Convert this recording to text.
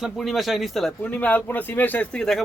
পূর্ণিমা শাড়ি নিচতলায়, পূর্ণিমা আলপনা সিমের সাইজ থেকে দেখা।